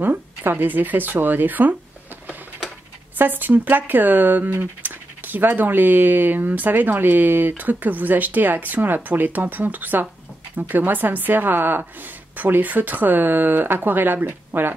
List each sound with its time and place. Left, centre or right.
0.0 s speech: right
3.2 s speech: right